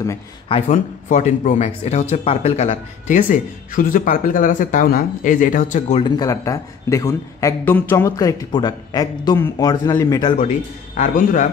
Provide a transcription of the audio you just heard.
IPhone 14 Pro Max, এটা হচ্ছে purple colour, ঠিক আছে? শুধু যে পার্পেল কালার আছে তাও না, এই যে এটা হচ্ছে গোল্ডেন কালারটা, দেখুন একদম চমৎকার একটি প্রোডাক্ট, একদম originally metal body. আর বন্ধুরা।